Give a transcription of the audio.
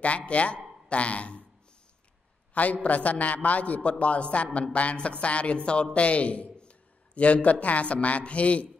កតា។ ហើយប្រសិនណាបើជាពុទ្ធបរិស័ទមិនបានសិក្សារៀនសូត្រទេ យើងគិតថាសមាធិ។